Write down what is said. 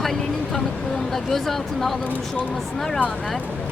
Mahallenin tanıklığında gözaltına alınmış olmasına rağmen.